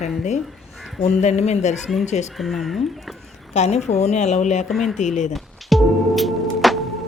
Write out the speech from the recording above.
అండి. ఉందండి, మేము దర్శనం చేసుకున్నాము. కానీ ఫోన్ ఎలవ లేక మేము తీయలేదు.